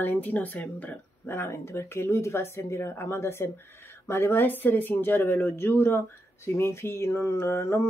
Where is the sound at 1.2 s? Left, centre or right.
Left.